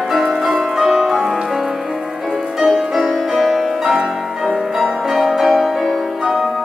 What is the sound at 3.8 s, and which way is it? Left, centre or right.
Music, centre.